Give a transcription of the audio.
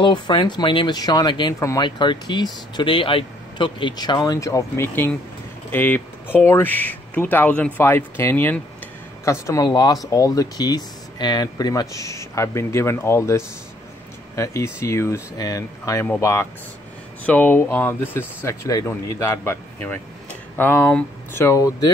Hello friends, my name is Sean again from MyCarKeys. Today I took a challenge of making a Porsche 2005 Cayenne. Customer lost all the keys and pretty much I've been given all this ECUs and IMO box. So this is actually, I don't need that, but anyway. So there.